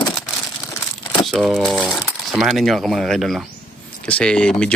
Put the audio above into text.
So, samahan ninyo ako mga kaidol, no? Kasi medyo